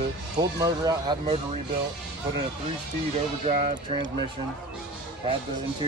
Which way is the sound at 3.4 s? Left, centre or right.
Centre.